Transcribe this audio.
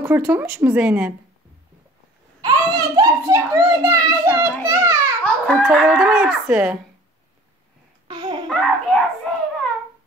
Kurtulmuş mu Zeynep? Evet, hepsi burada. Kurtarıldı mı hepsi? Ne yapıyorsun Zeynep?